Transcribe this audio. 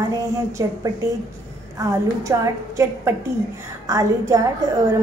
रहे हैं चटपटे आलू चाट, चटपटी आलू चाट। और।